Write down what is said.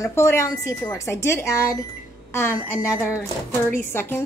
I'm gonna pull it out and see if it works. I did add another 30 seconds.